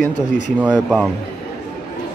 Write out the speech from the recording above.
119 pounds.